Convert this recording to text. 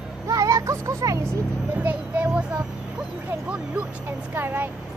No, yeah, cause right, you see, there was a, cause you can go luge and sky, right?